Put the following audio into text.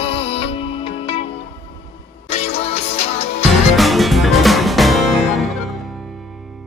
We won't stop.